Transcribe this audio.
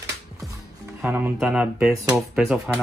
Hannah Montana Best of Hannah.